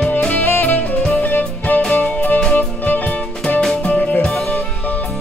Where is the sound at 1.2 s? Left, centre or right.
Left; by 4.4 s centre.